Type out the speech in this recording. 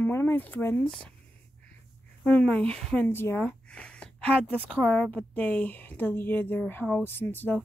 One of my friends, yeah, had this car, but they deleted their house and stuff.